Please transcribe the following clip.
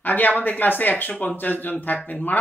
আগে আমাদের ক্লাসে 150 জন থাকতেন।